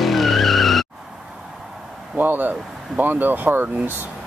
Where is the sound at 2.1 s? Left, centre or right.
Right.